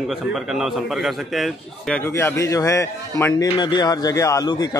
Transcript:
उनको संपर्क करना हो संपर्क कर सकते हैं, क्योंकि अभी जो है मंडी में भी हर जगह आलू की।